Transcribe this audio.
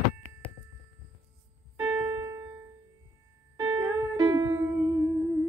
Đơn.